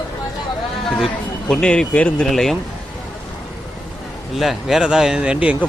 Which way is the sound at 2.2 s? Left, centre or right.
Centre.